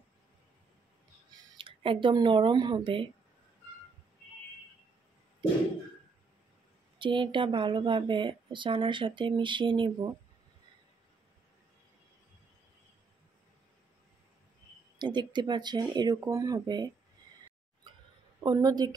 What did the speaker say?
একদম নরম হবে। চিনিটা ভালোভাবে ছানার সাথে মিশিয়ে নিব। দেখতে পাচ্ছেন এরকম হবে। অন্যদিকে।